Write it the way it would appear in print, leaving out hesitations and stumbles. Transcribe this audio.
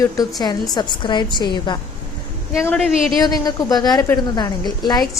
YouTube channel subscribe ചെയ്യുക. ഞങ്ങളുടെ video നിങ്ങൾക്ക് ഉപകാരപ്പെടുന്നതാണെങ്കിൽ ലൈക്ക്.